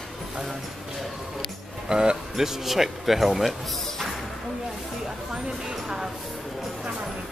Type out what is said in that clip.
Let's check the helmets. Oh yeah, see, I finally have the camera.